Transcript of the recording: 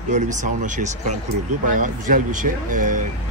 Böyle bir sauna şeysi falan kuruldu. Bayağı güzel bir şey.